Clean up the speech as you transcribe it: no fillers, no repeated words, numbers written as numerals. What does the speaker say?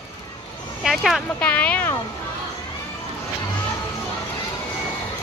Cháu chọn một cái không?